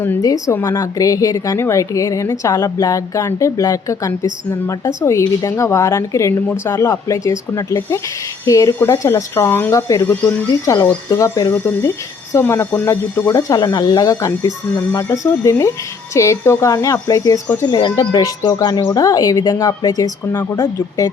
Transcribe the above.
ఉంది. సో మన grey hair కానీ వైట్ హెయిర్ కానీ చాలా బ్లాక్గా అంటే బ్లాక్గా కనిపిస్తుంది అనమాట. సో ఈ విధంగా వారానికి 2-3 సార్లు అప్లై చేసుకున్నట్లయితే హెయిర్ కూడా చాలా స్ట్రాంగ్గా పెరుగుతుంది, చాలా ఒత్తుగా పెరుగుతుంది. సో మనకున్న జుట్టు కూడా చాలా నల్లగా కనిపిస్తుంది అనమాట. సో దీన్ని చేతితో కానీ అప్లై చేసుకోవచ్చు, లేదంటే బ్రష్తో కానీ కూడా ఏ విధంగా అప్లై చేసుకున్నా కూడా జుట్టు అయితే.